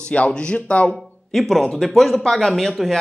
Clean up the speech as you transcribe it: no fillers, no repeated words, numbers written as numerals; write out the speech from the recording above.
Digital. E pronto, depois do pagamento